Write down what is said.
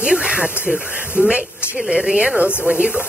You had to make chile rellenos when you go.